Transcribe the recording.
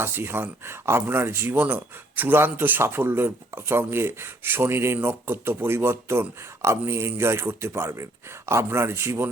রাশি হন, আপনার জীবনও চূড়ান্ত সাফল্যের সঙ্গে শনির এই নক্ষত্র পরিবর্তন আপনি এনজয় করতে পারবেন। আপনার জীবনে।